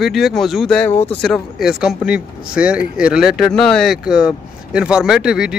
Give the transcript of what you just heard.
Video एक मौजूद है, वो तो सिर्फ इस कंपनी से रिलेटेड ना एक इंफॉर्मेटिव वीडियो।